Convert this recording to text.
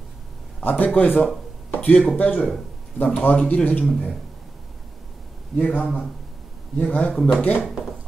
앞에 거에서 뒤에 거 빼줘요. 그 다음 더하기 1을 해주면 돼요. 이해가 안 가? 이해 가요? 그럼 몇 개?